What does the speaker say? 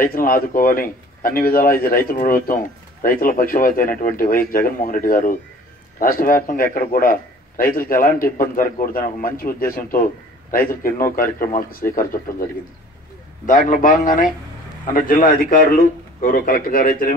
రైతులను ఆదుకోవాలి అన్ని విధాలా. ఇది రైతుల ప్రభుత్వం, రైతుల పక్షపాతి అయినటువంటి వైఎస్ జగన్మోహన్ రెడ్డి గారు రాష్ట్ర వ్యాప్తంగా ఎక్కడ కూడా రైతులకు ఎలాంటి ఇబ్బంది జరగకూడదని ఒక మంచి ఉద్దేశంతో రైతులకు ఎన్నో కార్యక్రమాలకు శ్రీకారం చుట్టడం జరిగింది. దాంట్లో భాగంగానే అంటే జిల్లా అధికారులు, గౌరవ కలెక్టర్ గారు అయితేనేమి.